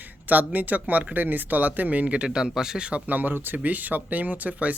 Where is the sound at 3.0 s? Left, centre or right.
Right.